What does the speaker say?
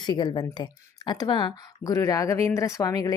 ಸಿಗಲ್ವಂತೆ. ಅಥವಾ ಗುರು ರಾಘವೇಂದ್ರ ಸ್ವಾಮಿಗಳೇ.